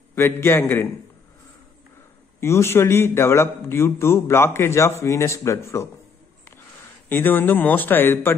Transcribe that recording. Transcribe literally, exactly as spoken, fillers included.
Wet gangrene usually develop due to blockage of venous blood flow. இது வந்து மோஸ்ட்டாக எப்போ?